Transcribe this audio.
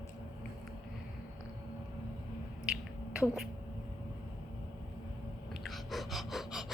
Tavuk.